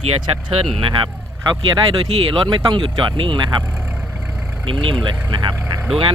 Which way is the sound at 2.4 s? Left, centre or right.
Right.